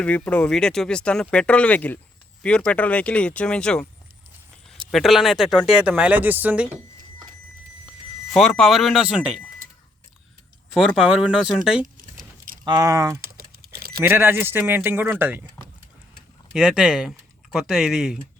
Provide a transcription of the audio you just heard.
ఇప్పుడు వీడియో చూపిస్తాను. Petrol vehicle, pure petrol vehicle. ఇంచుమించు పెట్రోల్ అని అయితే 20 అయితే మైలేజ్ ఇస్తుంది. ఫోర్ పవర్ విండోస్ ఉంటాయి, ఫోర్ పవర్ విండోస్ ఉంటాయి. మిర్రర్ అడ్జస్ట్మెంటింగ్ కూడా ఉంటుంది. ఇదైతే కొత్త ఇది.